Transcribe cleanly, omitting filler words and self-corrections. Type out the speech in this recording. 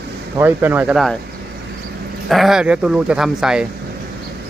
ถอยไปหน่อยก็ได้ เดี๋ยวตุลูจะทำใส่